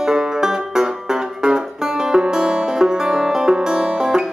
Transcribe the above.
(no speech)